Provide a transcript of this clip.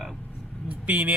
ปีนี้